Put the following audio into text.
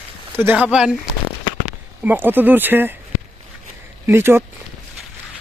তো দেখা পান আমার কত দূর ছে নিচত।